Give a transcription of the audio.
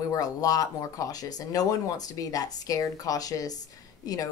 We were a lot more cautious, and no one wants to be that scared, cautious,